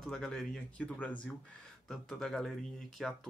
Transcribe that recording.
Da galerinha aqui do Brasil, tanto da galerinha aí que atua.